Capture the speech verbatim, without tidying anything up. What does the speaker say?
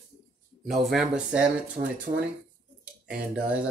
November seventh, twenty twenty. And uh, as I